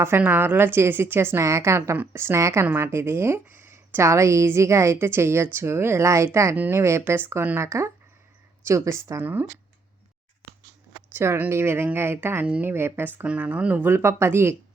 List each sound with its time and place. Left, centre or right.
0.2 s a woman's voice: right
4.0 s a woman's voice: right
9.2 s speech: right
11.1 s a sound: right
11.4 s a woman's voice: right
13.2 s a woman's voice: centre; by 14.5 s right